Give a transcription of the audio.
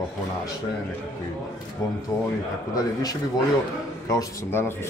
Ponašanje, nekakvi bontoni i tako dalje. Više bi volio, kao što sam danas u